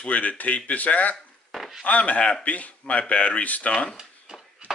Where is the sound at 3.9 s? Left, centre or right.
Centre.